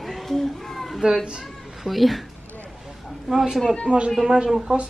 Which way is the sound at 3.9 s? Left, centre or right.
Right.